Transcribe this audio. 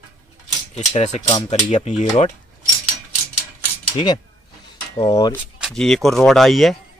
इस तरह से काम करेगी अपनी ये रॉड, ठीक है। और ये एक और रॉड आई है।